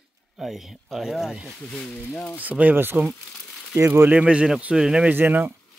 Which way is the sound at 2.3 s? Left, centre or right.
Right.